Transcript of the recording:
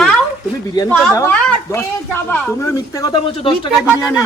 তুমি বিরিয়ানিটা দাও। পেয়ে যাবা। তুমি ওই মিথ্যে কথা বলছো, 10 টাকায় বিরিয়ানি।